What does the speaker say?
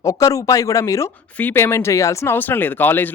ఒక్క రూపాయి కూడా మీరు ఫీ పేమెంట్ చేయాల్సిన అవసరం లేదు కాలేజ్.